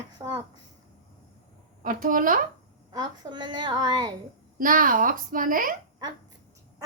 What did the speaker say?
Ox. অর্থ বলো। Ox মানে অয়েল। না, অক্স মানে?